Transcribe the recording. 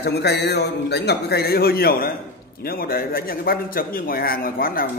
Trong cái khay đấy thôi, mình đánh ngập cái khay đấy hơi nhiều đấy. Nếu mà để đánh ra cái bát nước chấm như ngoài hàng ngoài quán nào.